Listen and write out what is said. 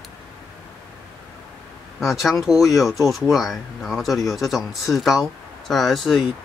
那枪托也有做出来，然后这里有这种刺刀，再来是一。